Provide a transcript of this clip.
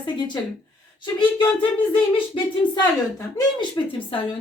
Geçelim. Şimdi ilk yöntemimiz neymiş? Betimsel yöntem. Neymiş betimsel yöntem?